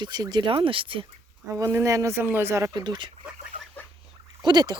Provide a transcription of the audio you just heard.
Цій діляночці, а вони, мабуть, за мною зараз підуть. Куди ти?